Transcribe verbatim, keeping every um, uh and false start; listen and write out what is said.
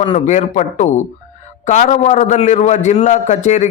ಬೇರ್ಪಟ್ಟು ಕಾರವಾರದಲ್ಲಿರುವ ಜಿಲ್ಲಾ ಕಚೇರಿ.